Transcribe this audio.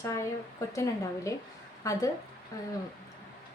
ചായ കൊറ്റനുണ്ടാവില്ലേ, അത്.